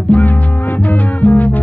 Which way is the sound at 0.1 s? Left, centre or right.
Left.